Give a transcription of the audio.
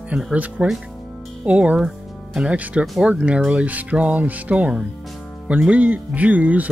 An earthquake? Or an extraordinarily strong storm? When we Jews